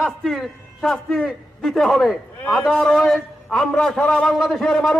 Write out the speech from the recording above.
শাস্তি দিতে হবে। আদারওয়াইজ আমরা সারা বাংলাদেশের মানুষ।